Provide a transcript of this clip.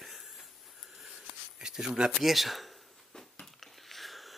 Esta es una pieza.